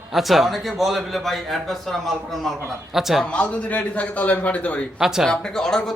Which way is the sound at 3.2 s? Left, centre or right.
Centre.